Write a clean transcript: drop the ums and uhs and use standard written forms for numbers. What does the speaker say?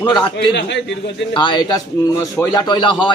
কোনো রাত্রে এটা শৈলা টয়লা হয়।